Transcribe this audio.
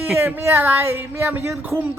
เมียอะไร เมียมายืนคุม